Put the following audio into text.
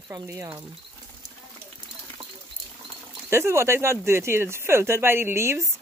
From the this is water is not dirty, it's filtered by the leaves.